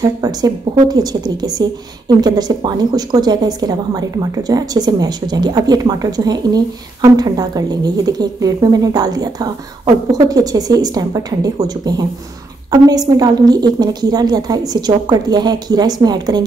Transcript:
झटपट से बहुत ही अच्छे तरीके से इनके अंदर से पानी खुश्क हो जाएगा। इसके अलावा हमारे टमाटर जो है अच्छे से मैश हो जाएंगे। अब ये टमाटर जो है इन्हें हम ठंडा कर लेंगे। ये देखिए एक प्लेट में मैंने डाल दिया था और बहुत ही अच्छे से इस टाइम पर ठंडे हो चुके हैं। अब मैं इसमें डाल दूंगी, एक मैंने खीरा लिया था, इसे चॉप कर दिया है, खीरा इसमें ऐड करेंगे।